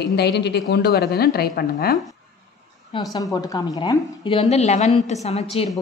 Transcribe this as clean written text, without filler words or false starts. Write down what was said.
இந்த ஐடென்டிட்டி கொண்டு வரதுன்னு ட்ரை பண்ணுங்கள். நான் ஒரு சம் போட்டு காமிக்கிறேன். இது வந்து 11th சமச்சீர்.